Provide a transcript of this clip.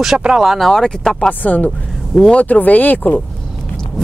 Puxa para lá na hora que está passando um outro veículo.